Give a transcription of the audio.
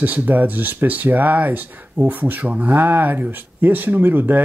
Necessidades especiais ou funcionários. E esse número 10